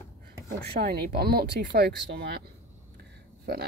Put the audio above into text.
Or shiny, but I'm not too focused on that for now.